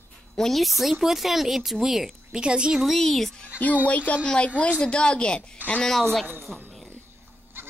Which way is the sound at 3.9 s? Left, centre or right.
Left.